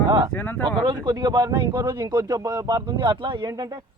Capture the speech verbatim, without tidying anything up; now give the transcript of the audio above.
ఒక రోజు కొద్దిగా పారినా ఇంకో రోజు ఇంకొంచెం పా- పారుతుంది. అట్లా ఏంటంటే.